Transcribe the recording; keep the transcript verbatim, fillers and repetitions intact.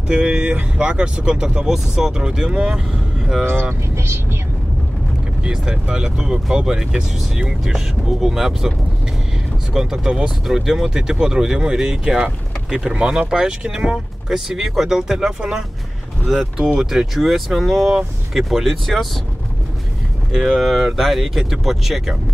Tai vakar sukontaktavau su savo draudimu. E, Pasukti dešinėn. Kaip keista, tą lietuvių kalbą reikės išsijungti iš Google Maps'ų. Sukontaktavau su draudimu, tai tipo draudimui reikia kaip ir mano paaiškinimo, kas įvyko dėl telefono, tada tų trečiųjų asmenų, kaip policijos, ir dar reikia tipo čekio.